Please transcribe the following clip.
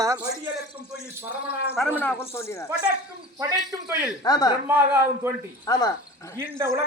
படியளக்கும் தொழில் பரமனாகவும் தோன்றினார். படைக்கும் தொழில் பிரம்மாவாகவும் தோன்றி. ஆமா. இந்த உலக.